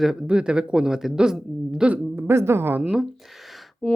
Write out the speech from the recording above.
Будете виконувати бездоганно.